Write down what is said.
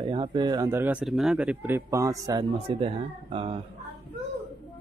यहाँ पे दरगाह शरीफ में ना करीब करीब 5 शायद मस्जिदें हैं।